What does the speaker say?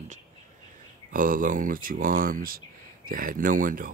All alone with two arms that had no one to